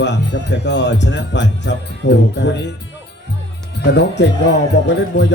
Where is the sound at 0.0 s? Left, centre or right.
Left.